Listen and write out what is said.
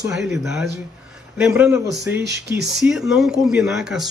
sua realidade. Lembrando a vocês que se não combinar com a